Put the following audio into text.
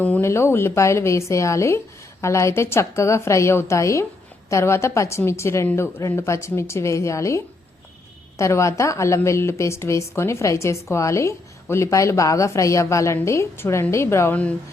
నూనెలో ఉల్లిపాయలు వేసేయాలి. అలా అయితే చక్కగా ఫ్రై అవుతాయి. తర్వాత పచ్చిమిర్చి రెండు పచ్చిమిర్చి వేయాలి. తర్వాత అల్లం వెల్లుల్లి పేస్ట్ వేసుకొని ఫ్రై చేసుకోవాలి. ఉల్లిపాయలు బాగా ఫ్రై అవ్వాలండి. చూడండి, బ్రౌన్.